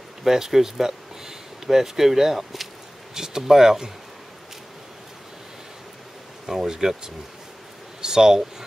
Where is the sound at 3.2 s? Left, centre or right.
Centre.